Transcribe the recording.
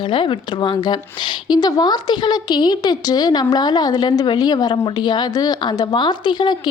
விட்டுருவாங்க. இந்த வார்த்தைகளை கேட்டுட்டு நம்மளால் அதுலேருந்து வெளியே வர முடியாது. அந்த வார்த்தைகளை.